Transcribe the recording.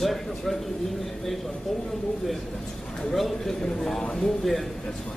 Possession of rental units based on owner move-in or relative move-in.